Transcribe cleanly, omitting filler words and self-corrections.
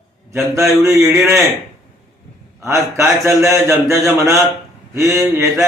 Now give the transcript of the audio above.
जनता एवढी येडी नाही. आज काय चाललंय जनतेच्या मनात हे येत्या.